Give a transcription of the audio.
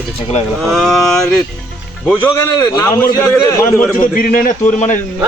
একলা একলা খাওয়া। আরে বসো কেন রে? না বসে আছে। মানে মোর যদি বিড়ি নাই না তোর মানে।